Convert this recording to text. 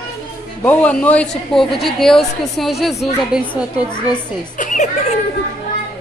Boa noite, povo de Deus, que o Senhor Jesus abençoe a todos vocês.